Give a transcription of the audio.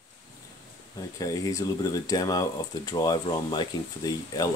Okay, here's a little bit of a demo of the driver I'm making for the